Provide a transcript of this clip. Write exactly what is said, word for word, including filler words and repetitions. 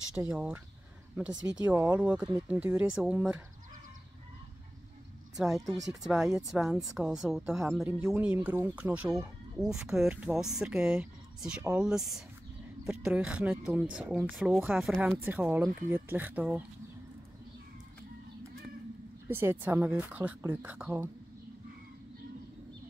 Letzten Jahr. Wenn wir das Video anschauen mit dem Dürresommer zweitausendzweiundzwanzig, also da haben wir im Juni im Grunde genommen schon aufgehört, Wasser zu geben. Es ist alles vertrocknet und, und Flohkäfer haben sich allem gemütlich da. Bis jetzt haben wir wirklich Glück gehabt.